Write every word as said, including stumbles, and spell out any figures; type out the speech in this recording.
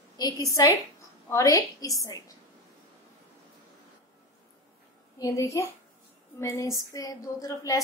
एक इस साइड और एक इस साइड। ये देखिए मैंने इस पे दो तरफ लेस।